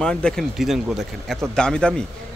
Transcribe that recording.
দেখেন ডিজাইনগুলো দেখেন, এত দামি দামি।